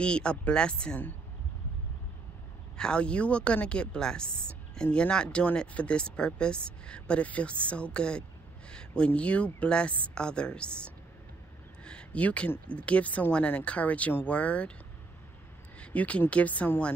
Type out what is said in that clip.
Be a blessing. How you are going to get blessed. And you're not doing it for this purpose, but it feels so good when you bless others. You can give someone an encouraging word. You can give someone